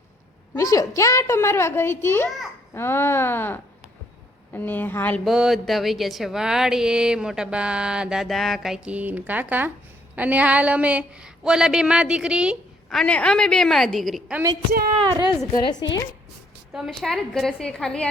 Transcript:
મીશો ક્યાં આટો મારવા ગઈ હતી? હા, અને હાલ બધા વહી ગયા છે વાડીએ, મોટા બા, દાદા, કાકી ને કાકા. અને હાલ અમે ઓલા બે મા દીકરી અને અમે બે મા દીકરી, અમે ચાર જ ઘરે છીએ. તો અમે ચાર જ ઘરે છીએ ખાલી.